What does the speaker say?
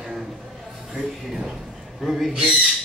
And Richie, Ruby here.